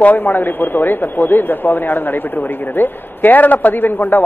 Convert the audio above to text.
கோவை மாநகரை பொறுத்தவரை தற்போது இந்த சோதனையானது நடைபெற்று வருகிறது. கேரள பதிவெண் கொண்ட